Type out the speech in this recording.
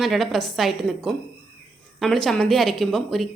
നന്നായിട്ട് പ്രസ്സായിട്ട് നിൽക്കും. നമ്മൾ ചമ്മന്തി അരയ്ക്കുമ്പം.